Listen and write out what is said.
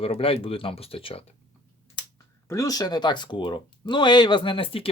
Виробляють, будуть нам постачати. Плюс ще не так скоро. Ну, Ейваз не настільки.